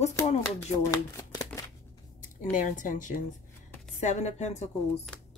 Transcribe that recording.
What's going on with Joy and their intentions? Seven of Pentacles.